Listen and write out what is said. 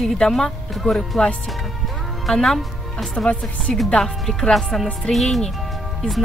Их дома от горы пластика. А нам оставаться всегда в прекрасном настроении и.